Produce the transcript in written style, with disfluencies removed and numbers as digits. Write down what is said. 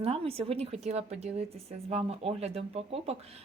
Нами сьогодні хотіла поділитися з вами оглядом покупок.